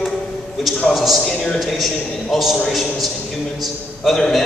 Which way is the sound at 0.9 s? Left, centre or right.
Centre.